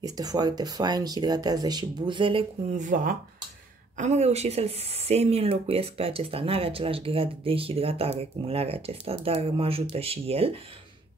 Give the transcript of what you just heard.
Este foarte fain, hidratează și buzele cumva. Am reușit să-l semi-înlocuiesc pe acesta. N-are același grad de hidratare cum îl are acesta, dar mă ajută și el.